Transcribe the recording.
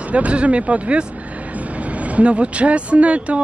Dobrze, że mnie podwiózł. Nowoczesne to.